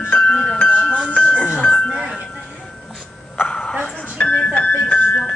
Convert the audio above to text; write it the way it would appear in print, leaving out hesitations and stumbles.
She can either love on you or she'll snap. That's when she made that face. You don't.